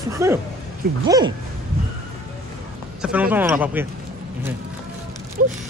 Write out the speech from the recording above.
Sucré, c'est bon. Ça fait longtemps qu'on n'en a pas pris.